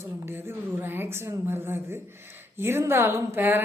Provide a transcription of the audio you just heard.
சொல்ல முடியாது, இது ஒரு ஆக்சிடென்ட் மாதிரி தான் இது. இருந்தாலும்.